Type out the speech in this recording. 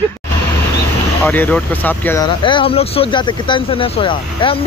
और ये रोड को साफ किया जा रहा है। हम लोग सोच जाते कितना इंसान है सोया। हम।